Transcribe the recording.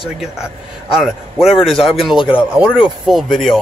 I don't know. Whatever it is, I'm going to look it up. I want to do a full video